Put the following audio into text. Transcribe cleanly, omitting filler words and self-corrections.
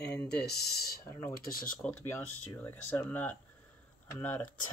And this, I don't know what this is called, to be honest with you. Like I said, I'm not a